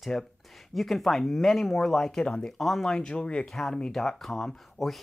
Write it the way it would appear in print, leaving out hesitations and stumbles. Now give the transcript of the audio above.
tip. You can find many more like it on theonlinejewelryacademy.com or